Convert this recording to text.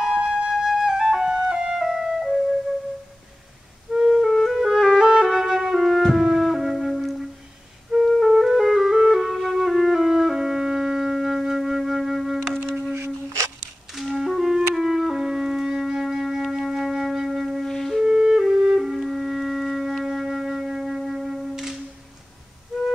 (no speech)